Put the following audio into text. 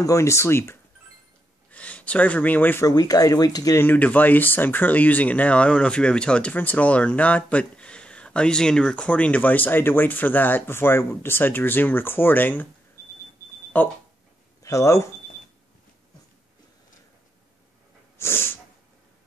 I'm going to sleep. Sorry for being away for a week. I had to wait to get a new device. I'm currently using it now. I don't know if you'll be able to tell a difference at all or not, but I'm using a new recording device. I had to wait for that before I decided to resume recording. Oh, hello?